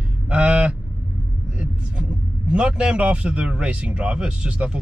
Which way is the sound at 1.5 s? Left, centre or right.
Right.